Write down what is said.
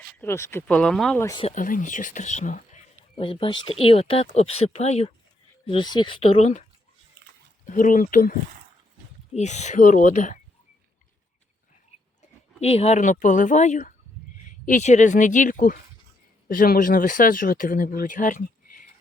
Трошки поламалася, але нічого страшного. Ось бачите, і отак обсипаю з усіх сторон ґрунтом із города. І гарно поливаю. І через недільку вже можна висаджувати, вони будуть гарні.